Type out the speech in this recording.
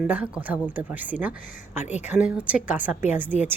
কথা বলতে পারছি না। আর এখানে হচ্ছে কাঁচা পেঁয়াজ দিয়েছি।